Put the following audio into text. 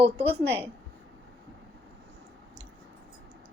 कौतुकच नाही.